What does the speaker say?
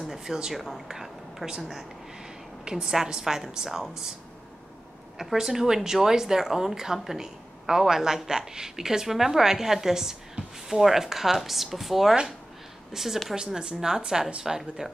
That fills your own cup, a person that can satisfy themselves, a person who enjoys their own company. Oh, I like that. Because remember, I had this Four of Cups before. This is a person that's not satisfied with their